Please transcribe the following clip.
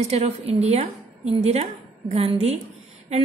Minister of India Indira Gandhi. And